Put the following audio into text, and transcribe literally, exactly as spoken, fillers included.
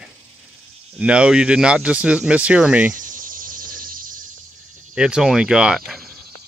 No, you did not just mishear me. It's only got